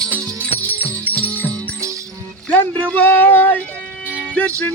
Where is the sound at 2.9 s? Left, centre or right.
Left.